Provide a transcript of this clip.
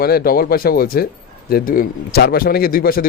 মানে ডবল পয়সা বলছে, যে 4 পয়সা মানে কি 2 পয়সা।